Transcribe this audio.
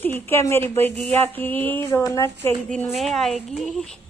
ठीक है, मेरी बगिया की रौनक कई दिन में आएगी।